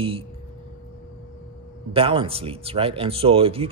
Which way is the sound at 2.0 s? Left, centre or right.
Centre.